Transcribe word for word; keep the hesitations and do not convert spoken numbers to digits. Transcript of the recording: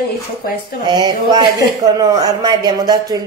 Io c'ho questo, ma Eh, qua dicono, ormai abbiamo dato il